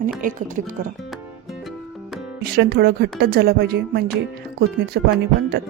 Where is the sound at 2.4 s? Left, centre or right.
Right.